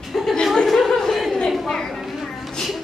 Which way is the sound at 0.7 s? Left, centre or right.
Centre.